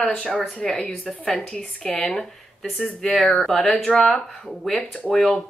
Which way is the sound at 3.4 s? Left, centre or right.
Centre.